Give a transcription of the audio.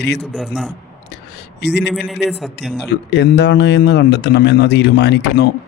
തുടർന്ന് ഇതിന് പിന്നിലെ സത്യങ്ങൾ എന്താണ് എന്ന് കണ്ടെത്തണമെന്ന് തീരുമാനിക്കുന്നു.